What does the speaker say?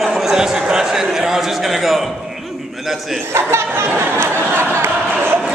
Was ask a question, and I was just gonna go, and that's it.